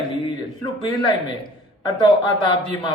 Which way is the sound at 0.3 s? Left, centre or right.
Centre.